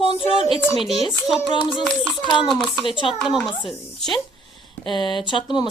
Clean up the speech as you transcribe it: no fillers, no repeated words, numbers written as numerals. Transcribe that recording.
Kontrol etmeliyiz. Toprağımızın susuz kalmaması ve çatlamaması için.